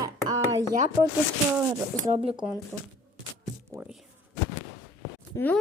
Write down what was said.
А я поки що зроблю контур. Ой. Ну,